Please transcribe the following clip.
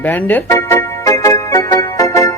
ব্যান্ডের।